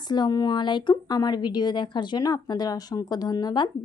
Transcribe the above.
আসসালামু আলাইকুম। আমার ভিডিও দেখার জন্য আপনাদের অসংখ্য ধন্যবাদ।